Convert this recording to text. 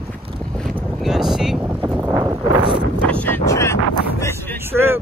You guys see? Fishing trip. Fishing trip.